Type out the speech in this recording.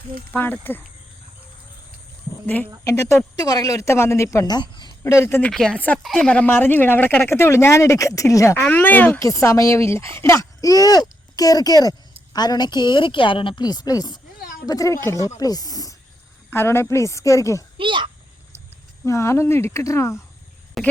പാടത്ത്. ദേ, എന്റെ തൊട്ട് പുറകിൽ ഒരുത്തൻ വന്ന് നിപ്പുണ്ട്. ഇവിടെ ഒരുത്തൻ നിൽക്കുക. സത്യം പറ, മറിഞ്ഞു വീണ അവിടെ കിടക്കത്തേ ഉള്ളൂ. ഞാൻ എടുക്കത്തില്ല, എനിക്ക് സമയമില്ല. എടാ, കേറ് കേറ് അരുണെ, കേറിക്കേ അരുണെ, പ്ലീസ് പ്ലീസ്, ഉപദ്രവിക്കല്ലേ പ്ലീസ്. അരുണെ പ്ലീസ് കേറിക്കേ. ഞാനൊന്ന് എടുക്കട്ടാ.